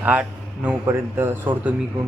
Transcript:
8-9पर्यंत सोडतो मी.